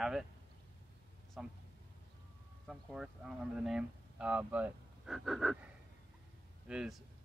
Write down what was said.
Have it. Some course, I don't remember the name, but it is.